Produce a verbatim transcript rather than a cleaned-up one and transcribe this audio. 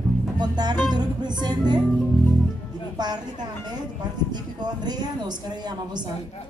Bon tardi, tur ku presente. Di mi parti tambe, di parti Típiko Andrea, nos ke yama boso.